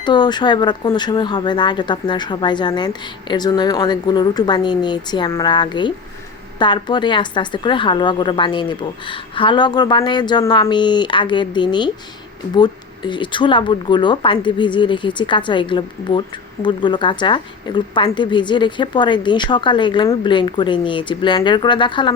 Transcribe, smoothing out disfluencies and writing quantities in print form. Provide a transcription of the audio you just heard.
তো শবে বরাত কোনো সময় হবে না, এটা তো আপনারা সবাই জানেন। এর জন্য অনেকগুলো রুটি বানিয়ে নিয়েছি আমরা আগেই। তারপরে আস্তে আস্তে করে হালুয়াগুলো বানিয়ে নেব। হালুয়াগুলো বানানোর জন্য আমি আগের দিনই ছোলা বুটগুলো পানিতে ভিজিয়ে রেখেছি, কাঁচা এগুলো বুটগুলো কাঁচা, এগুলো পানিতে ভিজিয়ে রেখে পরের দিন সকালে এগুলো আমি ব্লেন্ড করে নিয়েছি। ব্লেন্ডার করে দেখালাম।